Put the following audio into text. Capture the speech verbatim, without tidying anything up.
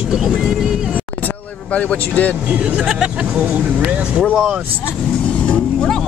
Tell everybody what you did. We're lost. We're not.